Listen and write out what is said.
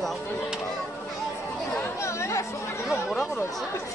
이거 뭐라 그러지?